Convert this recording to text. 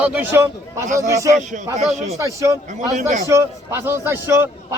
200, 5200, 5400, 5400, 5400।